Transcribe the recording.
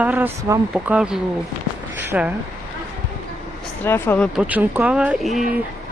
Зараз вам покажу ще стрефа випочинкова і.